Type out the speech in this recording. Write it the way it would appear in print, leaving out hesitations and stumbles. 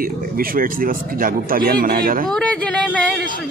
विश्व एड्स दिवस की जागरूकता अभियान मनाया जा रहा है। पूरे जिले में विश्व।